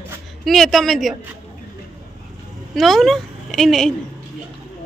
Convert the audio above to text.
ନିଅ, ତମେ ଦିଅ, ନଉନ। ଏଇନେ ଏଇନେ।